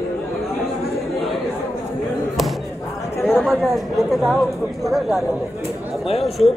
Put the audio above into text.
मेरे को लेके जाओ, किधर जा रहे हो? मैं शो।